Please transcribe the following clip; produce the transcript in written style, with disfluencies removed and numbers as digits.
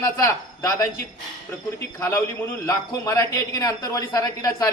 दादांची प्रकृती खालावली म्हणून लाखो मराठी या ठिकाणी अंतरवाली सराटीला चालले.